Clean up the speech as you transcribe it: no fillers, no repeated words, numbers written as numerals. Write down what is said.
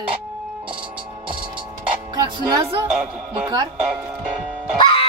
Claxonează? Măcar?